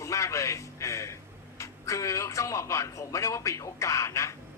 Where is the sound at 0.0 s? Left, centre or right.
Left.